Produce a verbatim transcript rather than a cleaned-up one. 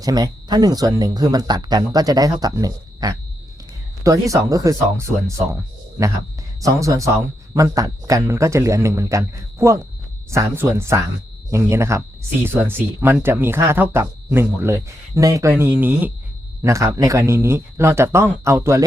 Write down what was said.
ใช่ไหมถ้า หนึ่ง ส่วน หนึ่ง คือมันตัดกันมันก็จะได้เท่ากับหนึ่งอ่ะ ตัวที่ สอง ก็คือ สอง ส่วนสองนะครับสองส่วน สอง มันตัดกันมันก็จะเหลือ หนึ่ง เหมือนกัน พวก สาม ส่วน สาม อย่างนี้นะครับสี่ส่วน สี่ มันจะมีค่าเท่ากับ หนึ่ง หมดเลย ในกรณีนี้ นะครับ ในกรณีนี้เราจะต้องเอาตัวเลข